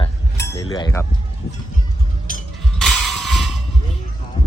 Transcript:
เรื่อยๆ ครับ